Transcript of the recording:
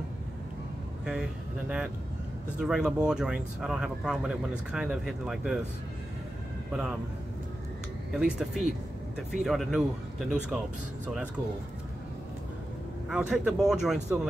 Okay, and then that, this is the regular ball joints. I don't have a problem with it when it's kind of hidden like this. But at least the feet are the new sculpts, so that's cool. I'll take the ball joint still in.